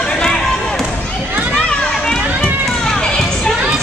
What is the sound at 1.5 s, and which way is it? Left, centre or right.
Children playing, centre.